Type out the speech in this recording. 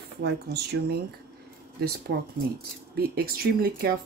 While consuming this pork meat. Be extremely careful.